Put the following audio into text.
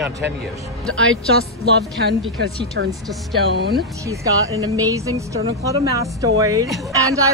On 10 years. I just love Ken because he turns to stone. He's got an amazing sternocleidomastoid, and I